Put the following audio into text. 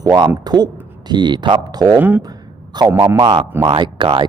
ความทุกข์ที่ทับถมเข้ามามากมายก่าย